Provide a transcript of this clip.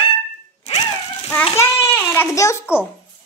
क्या है? रख दे उसको।